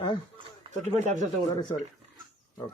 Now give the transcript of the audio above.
Settlement officer. ಸರಿ ಸರಿ.